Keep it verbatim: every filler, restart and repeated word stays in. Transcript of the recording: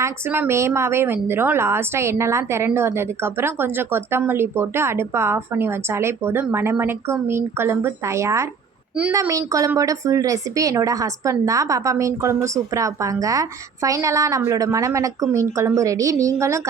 Maximum வேகமாகவே வெந்துடும். லாஸ்ட்டாக எண்ணெய்லாம் திரண்டு வந்ததுக்கப்புறம் கொஞ்சம் கொத்தமல்லி போட்டு அடுப்பை ஆஃப் பண்ணி வச்சாலே போதும், மணமணக்கும் மீன் குழம்பு தயார். இந்த மீன் குழம்போட ஃபுல் ரெசிபி என்னோடய ஹஸ்பண்ட் தான். பாப்பா மீன் குழம்பு சூப்பராக வைப்பாங்க. ஃபைனலாக நம்மளோட மணமணக்கும் மீன் குழம்பு ரெடி. நீங்களும்.